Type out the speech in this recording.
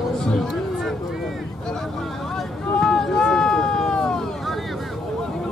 Sì.